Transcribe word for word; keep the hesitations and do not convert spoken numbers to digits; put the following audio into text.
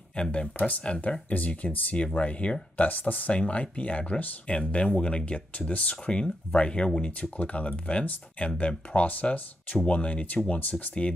And then press enter. As you can see right here, that's the same I P address. And then we're gonna get to this screen. Right here, we need to click on advanced and then process to one ninety-two dot one sixty-eight.